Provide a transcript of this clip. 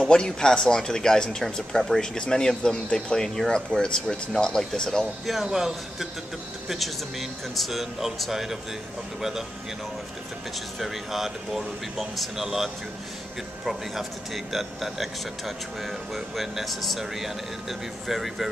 What do you pass along to the guys in terms of preparation? Because many of them, they play in Europe where it's not like this at all. Yeah, well, the pitch is the main concern outside of the weather. You know, if the pitch is very hard, the ball will be bouncing a lot. You'd probably have to take that extra touch where necessary, and it'll be very, very